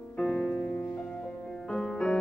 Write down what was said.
(no speech)